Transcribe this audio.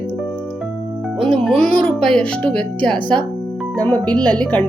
ಒಂದು 300 ರೂಪಾಯಿಯಷ್ಟು ವ್ಯತ್ಯಾಸ ನಮ್ಮ ಬಿಲ್ಲಲ್ಲಿ ಕಂಡು.